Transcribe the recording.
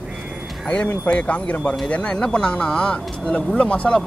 ஐல மீன் ஃப்ரையை காமிக்கிறேன் பாருங்க. இது என்ன பண்ணாங்கன்னா, இதில் உள்ள மசாலா.